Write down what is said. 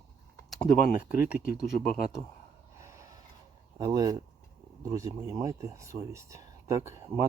Диванних критиків дуже багато. Але, друзі мої, майте совість. Так, мати.